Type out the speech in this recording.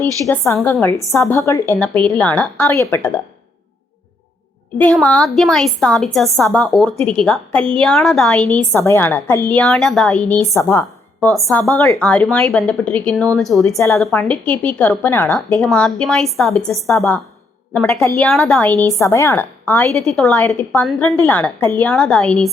പ്രാദേശിക സംഘങ്ങൾ സഭകൾ എന്ന പേരിലാണ് അറിയപ്പെട്ടത്. ഇദ്ദേഹം ആദ്യമായി സ്ഥാപിച്ച സഭ ഓർത്തിരിക്കുക, കല്യാണദായിനി സഭയാണ്. കല്യാണദായിനി സഭ. ഇപ്പോൾ സഭകൾ ആരുമായി ബന്ധപ്പെട്ടിരിക്കുന്നു എന്ന് ചോദിച്ചാൽ അത് പണ്ഡിറ്റ് KP കറുപ്പനാണ്. അദ്ദേഹം ആദ്യമായി സ്ഥാപിച്ച സഭ നമ്മുടെ കല്യാണദായിനി സഭയാണ്. 1912 കല്യാണദായിനി.